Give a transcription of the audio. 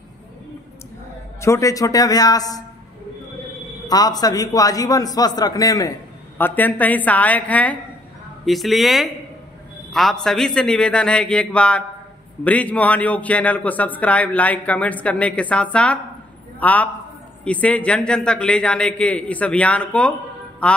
छोटे छोटे अभ्यास आप सभी को आजीवन स्वस्थ रखने में अत्यंत ही सहायक हैं। इसलिए आप सभी से निवेदन है कि एक बार बृजमोहन योग चैनल को subscribe, like, comments करने के साथ साथ आप इसे जन जन तक ले जाने के इस अभियान को।